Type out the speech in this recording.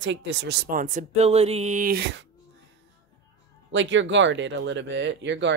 Take this responsibility. Like, you're guarded a little bit. You're guarded.